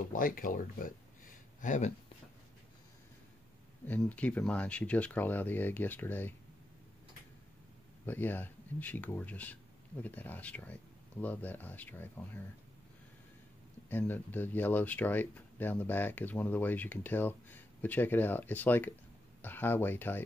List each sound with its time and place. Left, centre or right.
0.1 s speech: left
3.8 s speech: centre
8.1 s speech: centre
13.8 s speech: centre